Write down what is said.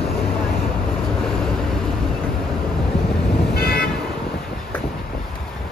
(no speech)